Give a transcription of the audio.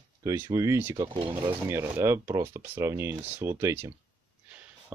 То есть вы видите, какого он размера, да, просто по сравнению с вот этим.